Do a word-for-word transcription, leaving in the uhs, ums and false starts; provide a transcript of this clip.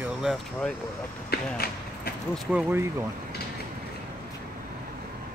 Go left, right, or up and down. Little squirrel, where are you going?